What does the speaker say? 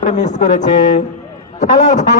Miss করেছে। খেলার ফল।